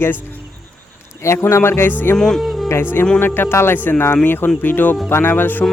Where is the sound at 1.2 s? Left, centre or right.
Left.